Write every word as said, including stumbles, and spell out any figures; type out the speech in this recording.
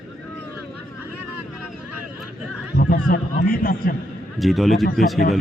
প্রথম শট অমিত আসছেন। যে দলে জিতবে সেই দলে।